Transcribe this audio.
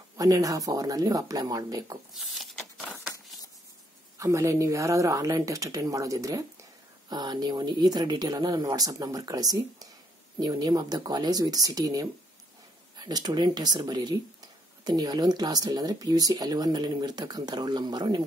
1.5 ಅವರ್ನಲ್ಲಿ ನೀವು ಅಪ್ಲೈ ಮಾಡಬೇಕು. ಆಮೇಲೆ ನೀವು ಯಾರಾದರೂ online test attend ಮಾಡೋದಿದ್ರೆ ನೀವು ಈ ಥರ ಡೀಟೇಲನ್ನು ನನ್ನ ವಾಟ್ಸಪ್ ನಂಬರ್ ಕಳಿಸಿ. ನೀವು name of the college with city name and student ಹೆಸರು ಬರೀರಿ. ಮತ್ತು ನೀವು 11 ಕ್ಲಾಸ್ನಲ್ಲಿ ಅಂದರೆ PUC 11ನಲ್ಲಿ ನಿಮ್ಗೆ ಇರ್ತಕ್ಕಂಥ ರೋಲ್ ನಂಬರು, ನಿಮ್ಮ.